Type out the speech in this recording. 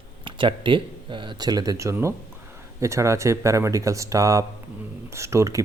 4টে ছেলেদের জন্য। এছাড়া আছে paramedical staff, store.